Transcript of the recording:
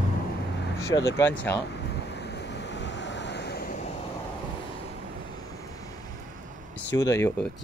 设的砖墙，修的有。